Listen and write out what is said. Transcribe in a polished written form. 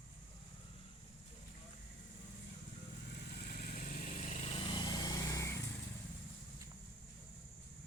(no speech)